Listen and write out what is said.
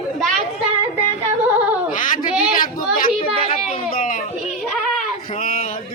Doctor দেখাবো। আচ্ছা, ঠিক আছে, তোর ডাক্তার দেখাচ্ছি, দাঁড়া। ঠিক আছে। হ্যাঁ।